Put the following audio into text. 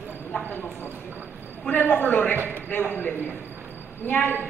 Ndax dañoo sonn. Ku leen waxul loolu rek day wax lu leen neex. Ñaari.